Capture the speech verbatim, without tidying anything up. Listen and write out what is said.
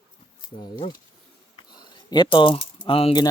Sayang. Ito, ang gina